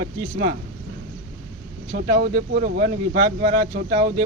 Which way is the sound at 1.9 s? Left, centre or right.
Right.